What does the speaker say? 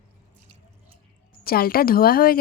চালটা ধোয়া হয়ে।